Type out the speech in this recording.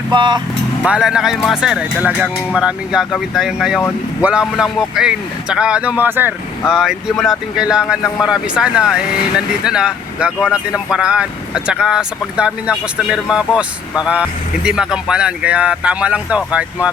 Pa. Bahala na kayo mga sir, ay talagang maraming gagawin tayo ngayon. Wala mo nang walk-in. Tsaka ano mga sir, hindi mo natin kailangan ng marami sana, eh nandito na, gagawa natin ng paraan. At saka sa pagdami ng customer mga boss, baka hindi magampanan. Kaya tama lang to, kahit mga